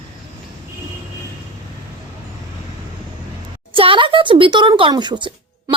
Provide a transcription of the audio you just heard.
চারা গাছ বিতরণ কর্মসূচি।